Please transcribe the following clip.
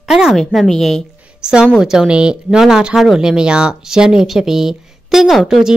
အဲ့ဒါပဲမှတ်မိရဲ့။ စောမှုကျုံနဲ့နော်လာထားတို့လင်မယားရန်တွေဖြစ်ပြီး တင်းငုတ်တိုကြီး။